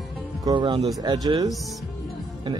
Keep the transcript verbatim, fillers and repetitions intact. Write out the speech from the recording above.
Go around those edges and